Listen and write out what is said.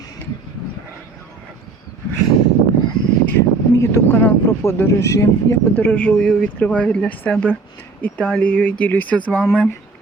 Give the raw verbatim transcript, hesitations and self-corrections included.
Мій ютуб канал про подорожі. Я подорожую, відкриваю для себе Італію і ділюся з вами.